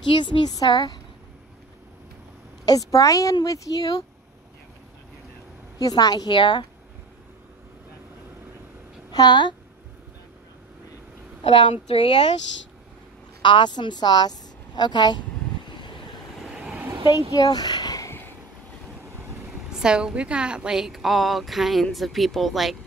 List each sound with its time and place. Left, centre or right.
0.1 s a woman's voice: left
0.6 s speech: left
2.6 s a woman's voice: left
5.8 s speech: left
9.1 s a woman's voice: left
11.5 s speech: left
13.4 s a woman's voice: left
15.6 s vehicle: left
16.4 s vehicle: centre
17.1 s speech: left
19.7 s a woman's voice: centre